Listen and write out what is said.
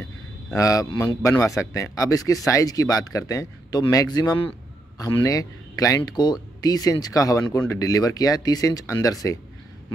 बनवा सकते हैं। अब इसकी साइज़ की बात करते हैं तो मैक्सिमम हमने क्लाइंट को 30 इंच का हवन कुंड डिलीवर किया है, 30 इंच अंदर से।